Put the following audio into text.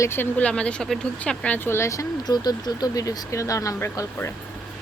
কালেকশনগুলো আমাদের শপে ঢুকছে, আপনারা চলে আসেন দ্রুত দ্রুত ভিডিও স্ক্রিনে দেওয়া নাম্বারে কল করে।